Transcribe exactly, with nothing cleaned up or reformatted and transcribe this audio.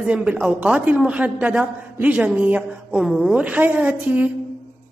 بالأوقات المحددة لجميع أمور حياتي.